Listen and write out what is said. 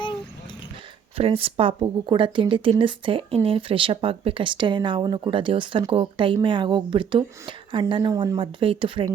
Friends, ಪಾಪುಗೂ ಕೂಡ ತಿಂಡಿ ತಿನ್ನಿಸ್ದೆ. ಇನ್ನೇನು ಫ್ರೆಶ್ ಅಪ್ ಆಗಬೇಕಷ್ಟೇ. ನಾವು ಕೂಡ ದೇವಸ್ಥಾನಕ್ಕೆ ಹೋಗೋಕೆ ಟೈಮೇ ಆಗೋಗ್ಬಿಡ್ತು. ಅಣ್ಣನೂ ಒಂದು ಮದುವೆ ಇತ್ತು ಫ್ರೆಂಡ್.